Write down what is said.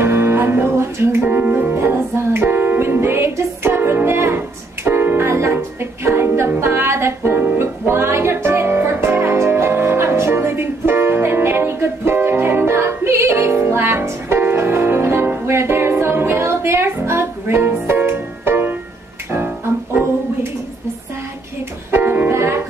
I know I turn the fellas on when they discover that I like the kind of pie that won't require tit for tat. I'm true living proof that any good poofter can knock me flat. Look, where there's a will, there's a grace. I'm always the sidekick, the back.